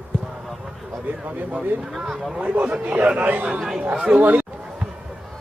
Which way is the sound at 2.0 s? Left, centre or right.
Centre.